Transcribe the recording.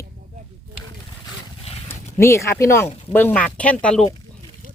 นี่ค่ะพี่น้องเบิ่งหมากแค้นตะลุก